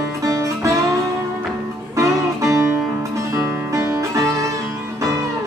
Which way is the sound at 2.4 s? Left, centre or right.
Right.